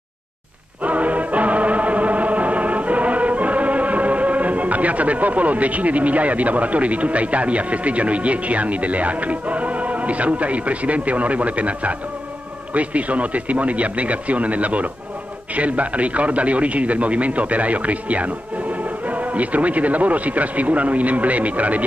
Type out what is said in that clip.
A Piazza del Popolo decine di migliaia di lavoratori di tutta Italia festeggiano i 10 anni delle ACLI. Li saluta il presidente onorevole Pennazzato. Questi sono testimoni di abnegazione nel lavoro. Scelba ricorda le origini del movimento operaio cristiano. Gli strumenti del lavoro si trasfigurano in emblemi tra le